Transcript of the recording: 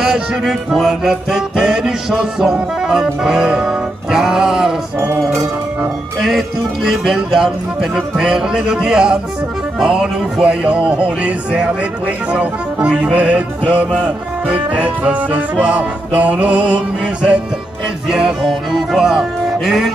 Du coin, la tête et du chausson, un mauvais garçon. Et toutes les belles dames, pleines de perles et de diams, en nous voyant, on les air méprisants. Oui, mais demain, peut-être ce soir, dans nos musettes, elles viendront nous voir. Et